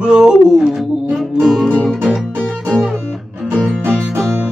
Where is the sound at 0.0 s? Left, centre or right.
Centre.